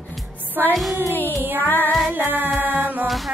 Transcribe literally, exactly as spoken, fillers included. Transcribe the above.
Salli ala.